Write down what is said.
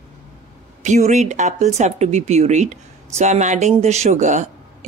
Pureed apples have to be pureed. So I'm adding the sugar.